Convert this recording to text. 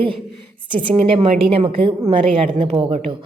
സ്റ്റിച്ചിങ്ങിന്റെ മടി നമുക്ക് മറികടന്ന് പോകട്ടോ.